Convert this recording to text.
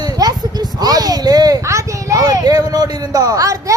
இயேசு கிறிஸ்து ஆதியிலே ஆதியிலே அவர் தேவனோடு இருந்தார். அவர்.